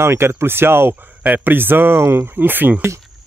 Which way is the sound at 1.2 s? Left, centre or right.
Right.